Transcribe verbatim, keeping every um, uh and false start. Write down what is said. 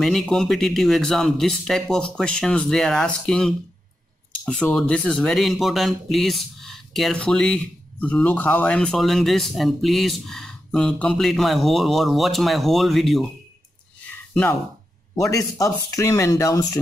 Many competitive exam, this type of questions they are asking. So this is very important. Please carefully look how I am solving this, and please um, complete my whole or watch my whole video. Now, what is upstream and downstream?